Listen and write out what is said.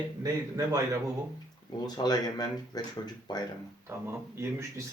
Ne bayramı bu? Ulusal Egemenlik ve Çocuk Bayramı. Tamam. 23 Nisan.